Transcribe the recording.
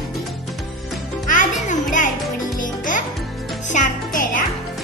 ആദ്യം നമ്മുടെ അരിപ്പൊടിയിലേക്ക് ശർക്കര,